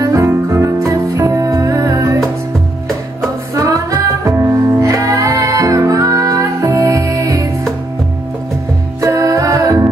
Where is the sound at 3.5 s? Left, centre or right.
Right.